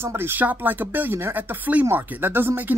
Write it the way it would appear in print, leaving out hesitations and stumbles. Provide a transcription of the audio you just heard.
Somebody shop like a billionaire at the flea market. That doesn't make any